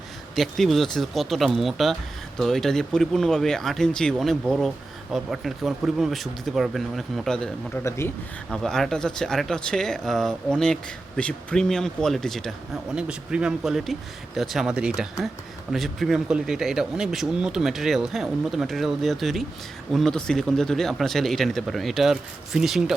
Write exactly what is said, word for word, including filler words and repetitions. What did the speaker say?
দেখতেই বোঝা যাচ্ছে যে কতটা মোটা। তো এটা দিয়ে পরিপূর্ণভাবে আট ইঞ্চি অনেক বড় পার্টনারকে অনেক পরিপূর্ণভাবে সুখ দিতে পারবেন অনেক মোটা মোটাটা দিয়ে। আবার আরেকটা যাচ্ছে, আরেকটা হচ্ছে অনেক বেশি প্রিমিয়াম কোয়ালিটি যেটা, হ্যাঁ, অনেক বেশি প্রিমিয়াম কোয়ালিটি, এটা হচ্ছে আমাদের এইটা, হ্যাঁ, অনেক বেশি প্রিমিয়াম কোয়ালিটি এটা, এটা অনেক বেশি উন্নত ম্যাটেরিয়াল, হ্যাঁ, উন্নত ম্যাটেরিয়াল দিয়ে তৈরি, উন্নত সিলিকন দিয়ে তৈরি। আপনারা চাইলে এটা নিতে পারবেন। এটার ফিনিশিংটা।